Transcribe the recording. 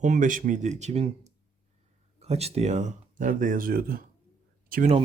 15 miydi? 2000 kaçtı ya? Nerede yazıyordu? 2015.